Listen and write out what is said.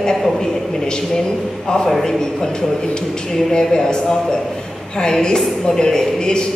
Appropriate management of rabies control into three levels of high risk, moderate risk.